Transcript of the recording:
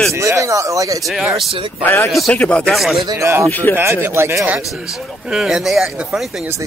It's living off, like it's a parasitic virus. I can think about that one. It's living off of like taxes. And the funny thing is they.